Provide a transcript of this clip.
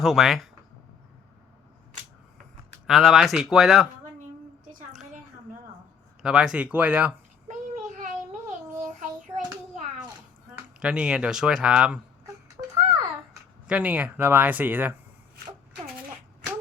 ถูกไหม อ่ะระบายสีกล้วยแล้ว แล้ววันนี้เจ๊ชาไม่ได้ทำแล้วเหรอ ระบายสีกล้วยแล้ว ไม่มีใครไม่เห็นมีใครช่วยพี่ชาย ก็นี่ไงเดี๋ยวช่วยทำ คุณพ่อ ก็นี่ไงระบายสีเลย ไหนเนี่ย